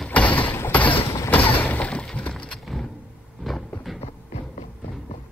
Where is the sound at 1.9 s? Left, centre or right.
Centre.